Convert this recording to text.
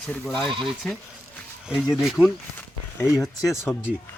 গাছের গোড়ায় হয়েছে। এই যে দেখুন, এই হচ্ছে সবজি।